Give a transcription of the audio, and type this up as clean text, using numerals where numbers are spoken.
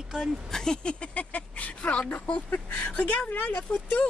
Conne. Pardon. Regarde là la photo.